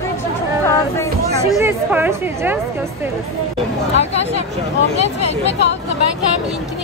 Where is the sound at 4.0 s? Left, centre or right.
Centre.